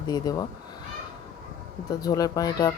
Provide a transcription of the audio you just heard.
দিয়ে দেব। তো ঝোলের পানিটা।